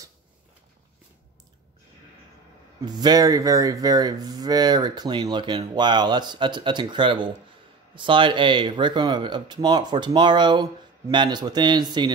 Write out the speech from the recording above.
Very, very, very, very clean looking. Wow, that's incredible. Side A, Requiem of Tomorrow for Tomorrow, Madness Within, Seen.